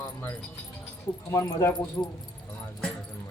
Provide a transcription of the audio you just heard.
ખૂબ ખમાન મજા કહું છું.